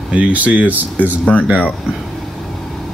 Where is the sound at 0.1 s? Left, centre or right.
Right.